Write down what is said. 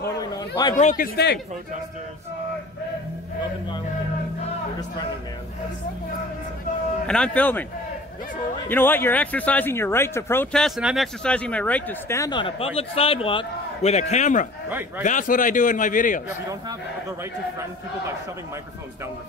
I broke his thing. Protesters. Nothing violent here. We're just threatening, man. And I'm filming. You know what? You're exercising your right to protest, and I'm exercising my right to stand on a public sidewalk with a camera. Right. That's what I do in my videos. Yeah, we don't have the right to threaten people by shoving microphones down their